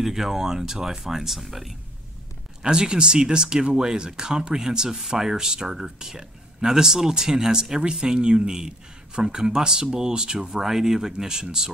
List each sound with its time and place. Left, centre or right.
0.0 s speech: centre
2.6 s speech: right
10.6 s speech: centre